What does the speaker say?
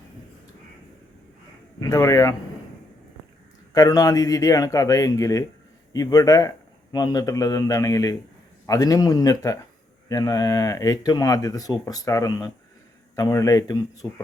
എന്താ പറയുക, കരുണാനിധിയുടെയാണ് കഥയെങ്കിൽ ഇവിടെ വന്നിട്ടുള്ളത് എന്താണെങ്കിൽ അതിന് മുന്നത്തെ ഞാൻ ഏറ്റവും ആദ്യത്തെ സൂപ്പർ സ്റ്റാർ എന്ന്, തമിഴിലെ ഏറ്റവും സൂപ്പർ.